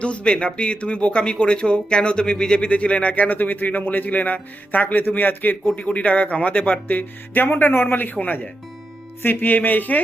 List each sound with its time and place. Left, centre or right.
0.0 s a man's voice: left
5.7 s a man's voice: left
8.0 s a man's voice: left
9.2 s a man's voice: left